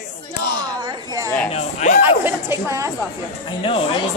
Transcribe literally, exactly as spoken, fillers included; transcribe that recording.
Star. Yeah. I know. I, I couldn't take my eyes off you. I know. It was.